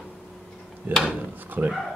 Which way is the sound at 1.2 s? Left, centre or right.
Right.